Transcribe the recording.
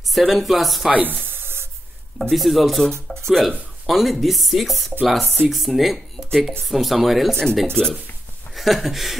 7 plus 5, this is also 12. Only this 6 plus 6 name take from somewhere else and then 12.